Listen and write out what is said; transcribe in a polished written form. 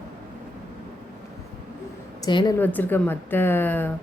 Channel வச்சுருக்க மற்ற.